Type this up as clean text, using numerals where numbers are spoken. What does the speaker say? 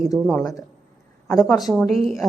ചെയ്തു എന്നുള്ളത്. അത് കുറച്ചും കൂടി.